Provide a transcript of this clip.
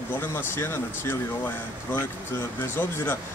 Golema sjena na cijeli ovaj projekt, bez obzira.